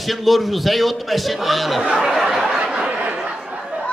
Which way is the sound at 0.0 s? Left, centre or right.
Centre.